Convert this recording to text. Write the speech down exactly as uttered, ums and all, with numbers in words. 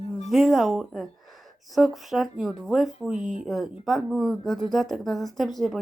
Wylał e, sok w szatni od W F u i, e, i pan był na dodatek na zastępstwie.